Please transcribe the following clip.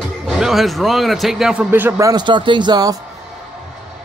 Bell has rung and a takedown from Bishop Brown to start things off.